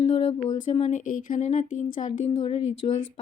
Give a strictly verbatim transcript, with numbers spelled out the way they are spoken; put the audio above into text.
ধরে বলছে, মানে এইখানে না তিন চার দিন ধরে রিচুয়ালস।